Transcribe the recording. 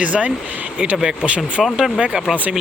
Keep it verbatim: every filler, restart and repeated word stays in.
Design. এটা back portion, front and back আপনারা।